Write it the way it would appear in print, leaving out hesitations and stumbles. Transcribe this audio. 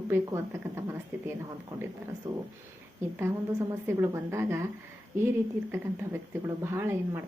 ಬೇಕು ಅಂತಕ್ಕಂಥ ಮನಸ್ಥಿತಿಯನ್ನು ಹೊಂದ್ಕೊಂಡಿರ್ತಾರೆ. ಸೊ ಇಂಥ ಒಂದು ಸಮಸ್ಯೆಗಳು ಬಂದಾಗ ಈ ರೀತಿ ಇರ್ತಕ್ಕಂಥ ವ್ಯಕ್ತಿಗಳು ಬಹಳ ಏನು ಮಾಡ್ತಾರೆ.